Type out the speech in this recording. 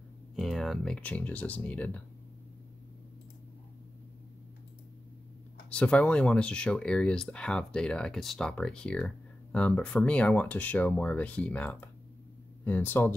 and make changes as needed. So if I only wanted to show areas that have data, I could stop right here. But for me, I want to show more of a heat map. And so I'll